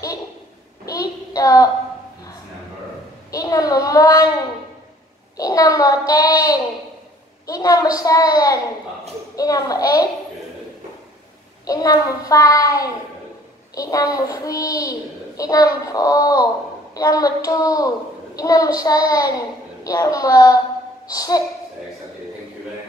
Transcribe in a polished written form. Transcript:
It's number. It's number 1. It's number 10. It's number 7. It's number 8. Good. It's number 5. It's number 3. It's number 4. It's number 2. It's number 7. It's number 6. 6. Okay, thank you very